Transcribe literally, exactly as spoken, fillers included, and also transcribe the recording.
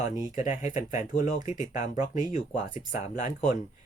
ตอนนี้ก็ได้ให้แฟนๆทั่วโลกที่ติดตามบล็อกนี้อยู่กว่า สิบสาม ล้านคน